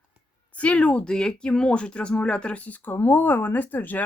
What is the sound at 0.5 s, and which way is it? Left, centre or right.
Speech, left.